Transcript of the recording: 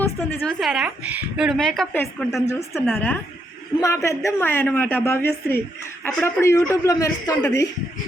వస్తుంది చూసారా? వీడు మేకప్ వేసుకుంటాం చూస్తున్నారా? మా పెద్దమ్మాయి అనమాట భవ్యశ్రీ. అప్పుడప్పుడు యూట్యూబ్లో మెరుస్తుంటుంది.